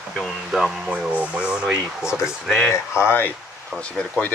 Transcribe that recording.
四段模様、模様のいい紅白ですね。はい、楽しめる鯉。